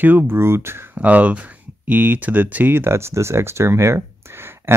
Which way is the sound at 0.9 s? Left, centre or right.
Right.